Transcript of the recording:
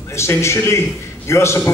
Essentially, you are supposed